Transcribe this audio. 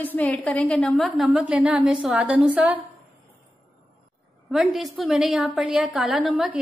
इसमें ऐड करेंगे नमक। नमक लेना हमें स्वाद अनुसार। 1 टीस्पून मैंने यहाँ पर लिया है काला नमक।